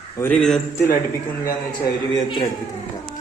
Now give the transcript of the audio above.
ഒരു വിധത്തിൽ അടുപ്പിക്കുന്നില്ല എന്ന് വെച്ചാൽ ഒരു വിധത്തിൽ അടുപ്പിക്കുന്നില്ല.